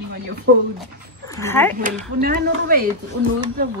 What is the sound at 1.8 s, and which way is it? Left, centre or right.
Speech, right.